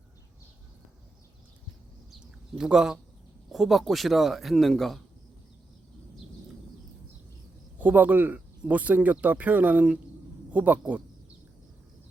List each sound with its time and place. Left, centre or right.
2.6 s a man's voice: centre
7.8 s speech: right